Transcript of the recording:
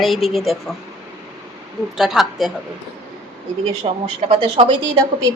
এইদিকে দেখো দুধটা ঢাকতে হবে। এইদিকে সব মশলাপাতি সবাইতেই দেখো।